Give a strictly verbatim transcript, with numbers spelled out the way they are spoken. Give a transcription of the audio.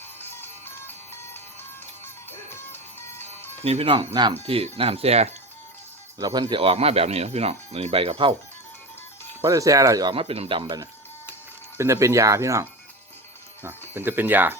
นี่พี่น้องน้ำที่น้ำแช่ เราเพิ่นจะออกมาแบบนี้นะพี่น้องนี่ใบกะเพรา พอจะแช่เราจะออกมาเป็นดำๆแบบนี้ เป็นจะเป็นยาพี่น้อง อ่ะเป็นจะเป็นยา